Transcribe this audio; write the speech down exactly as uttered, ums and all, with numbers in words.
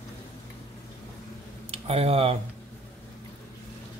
I, uh,